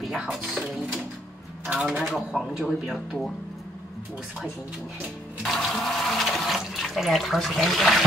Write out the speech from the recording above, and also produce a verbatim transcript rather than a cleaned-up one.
比较好吃一点，然后那个黄就会比较多，五十块钱一斤。再给它淘洗干净。